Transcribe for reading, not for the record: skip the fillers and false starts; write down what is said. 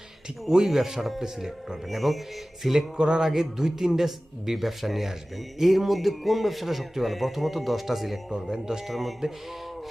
ঠিক ওই ব্যবসাটা আপনি সিলেক্ট করবেন এবং সিলেক্ট করার আগে 2-3টা ব্যবসা নিয়ে আসবেন। এর মধ্যে কোন ব্যবসাটা সবচেয়ে ভালো? প্রথমত 10টা সিলেক্ট করবেন, 10টার মধ্যে।